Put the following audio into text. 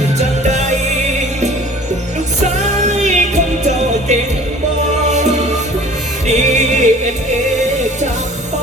จังใด ลูกชายของเจ้าเก่งบ่ DNA จาก